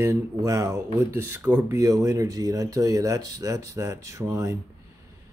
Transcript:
And wow, with the Scorpio energy, and I tell you, that's that trine.